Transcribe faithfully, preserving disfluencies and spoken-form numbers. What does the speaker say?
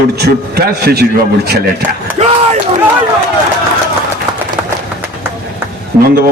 ছোট্টা শিশির বাবুর ছেলেটা। নন্দবাবু।